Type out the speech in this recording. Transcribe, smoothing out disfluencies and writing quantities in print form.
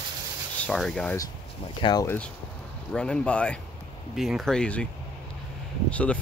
Sorry guys, my cow is running by, being crazy. So the